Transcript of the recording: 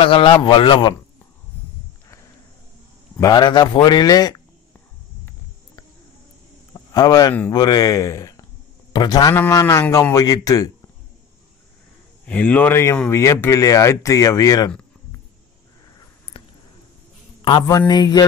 வல்லவன். பாரத போரிலே அவன் ஒரு பிரதானமான அங்கம் வகித்து எல்லோரையும் வியப்பிலே ஆழ்த்திய வீரன். அவனை.